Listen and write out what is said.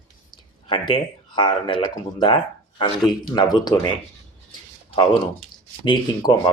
అంటే 6 నెలలకు ముందా అంది నవ్వుతూనే. అవును. నీకు ఇంకో.